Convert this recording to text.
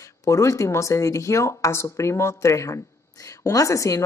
Por último se dirigió a su primo Trehan, un asesino.